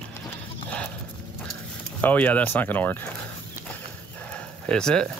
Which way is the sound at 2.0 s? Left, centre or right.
Centre.